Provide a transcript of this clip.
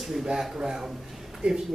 Background, if you